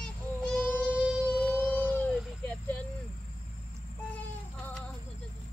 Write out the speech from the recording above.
Ôi, bị kẹp chân.